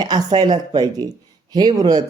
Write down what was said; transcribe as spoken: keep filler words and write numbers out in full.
असायलाच पाहिजे. हे व्रत.